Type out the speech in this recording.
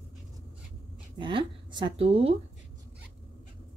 Ya, 1.